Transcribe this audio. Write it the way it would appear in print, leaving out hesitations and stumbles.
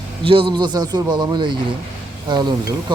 Cihazımıza sensör bağlama ile ilgili ayarlarımızı yapıyoruz.